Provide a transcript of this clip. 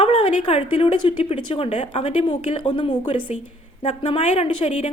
അവൾ അവനെ കഴുത്തിലൂടെ ചുറ്റി പിടിച്ചുകൊണ്ട് അവന്റെ മൂക്കിൽ ഒന്ന് മൂക്കുരസി. നഗ്നമായ രണ്ട് ശരീരങ്ങൾ.